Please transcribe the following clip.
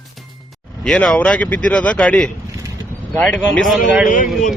ಏನ ಅವರಾಗೆ ಬಿದ್ದಿರದ ಗಾಡಿ? ಗಾಡಿ ಬಂದು ಗಾಡಿ.